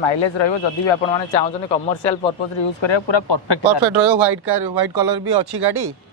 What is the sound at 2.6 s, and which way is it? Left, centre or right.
Speech, left.